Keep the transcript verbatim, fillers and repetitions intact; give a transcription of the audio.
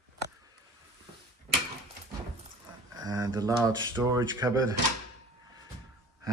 And a large storage cupboard.